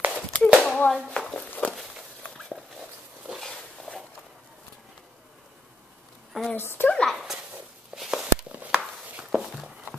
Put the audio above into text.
Too hard. And it's too light.